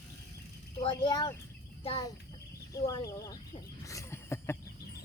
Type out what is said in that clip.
ตัวเดียวจะตัวหนู